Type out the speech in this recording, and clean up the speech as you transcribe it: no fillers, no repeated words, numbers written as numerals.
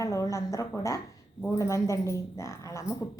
వాళ్ళందరూ కూడా బోల్డు మంది అండి. వాళ్ళ అమ్మ పుట్టి.